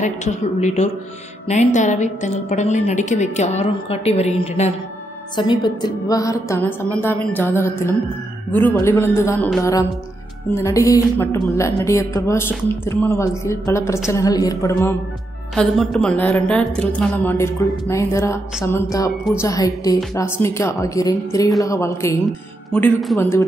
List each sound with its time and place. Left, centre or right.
0.0 s a woman's voice: left; by 23.1 s centre